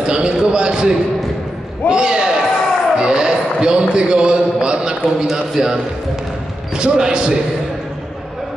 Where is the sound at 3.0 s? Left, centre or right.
Right.